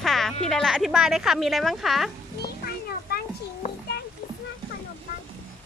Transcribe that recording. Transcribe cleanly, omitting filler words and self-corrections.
ค่ะ พี่ไลลาอธิบายเลยค่ะ มีอะไรบ้างคะ มีขนมปังชีมีแป้งคริสต์มาสขนมปัง